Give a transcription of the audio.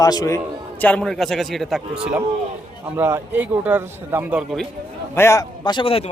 হয়ে 4 মনের কাছাকাছি এটা তাক করছিলাম। আমরা এই গরুটার দাম দর করি। ভাইয়া, বাসা কোথায় তোমার?